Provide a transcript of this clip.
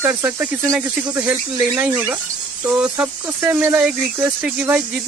कर सकता, किसी ना किसी को तो हेल्प लेना ही होगा। तो सबको से मेरा एक रिक्वेस्ट है कि भाई।